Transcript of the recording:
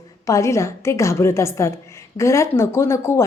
पालीला ते घाबरत असतात. घरात नको नको.